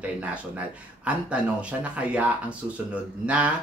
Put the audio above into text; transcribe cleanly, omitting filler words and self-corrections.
International. Ang tanong, siya na kaya ang susunod na